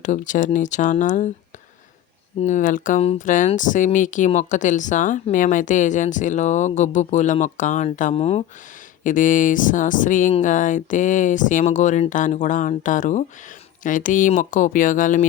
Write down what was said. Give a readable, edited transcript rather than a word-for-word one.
YouTube journey channel. Welcome friends. మీకు ఈ మొక్క తెలుసా? మేమైతే ఏజెన్సీలో గొబ్బు పూల మొక్క అంటాము. ఇది శాస్త్రీయంగా అయితే సీమగోరింట అని కూడా అంటారు. అయితే ఈ మొక్క ఉపయోగాలు మీ